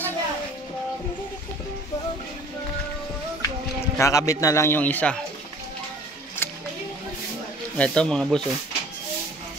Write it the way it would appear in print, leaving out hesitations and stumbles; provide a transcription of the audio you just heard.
Kakabit na lang yung isa. Ito mga boss oh.